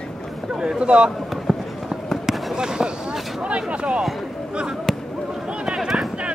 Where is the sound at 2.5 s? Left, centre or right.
Centre.